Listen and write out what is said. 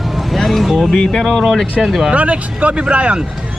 Yan, hindi. Kobe, pero Rolex yan, di ba? Rolex Kobe Bryant.